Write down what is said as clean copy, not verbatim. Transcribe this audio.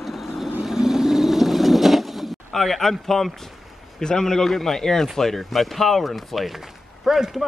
Okay, I'm pumped because I'm gonna go get my air inflator, my power inflator. Friends, come on.